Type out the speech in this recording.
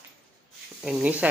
એ Nisha.